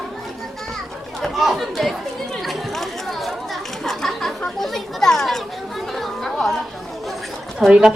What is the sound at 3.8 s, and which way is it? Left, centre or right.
Children playing, centre.